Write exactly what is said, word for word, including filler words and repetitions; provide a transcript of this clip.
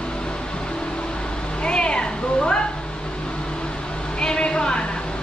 And go up. And we're gonna.